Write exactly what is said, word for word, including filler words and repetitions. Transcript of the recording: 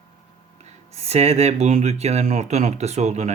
S de bulunduğu kenarın orta noktası olduğuna